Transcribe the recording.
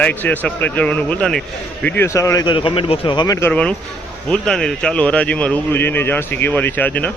Like, share, subscribe કરવાનું ભૂલતા નહીં. વિડીયો સારો લાગ્યો તો કમેન્ટ બોક્સમાં કમેન્ટ કરવાનું ભૂલતા નહીં. તો ચાલો, હરાજીમાં રૂબરૂ જઈને જાણશી કેવા છે આજના.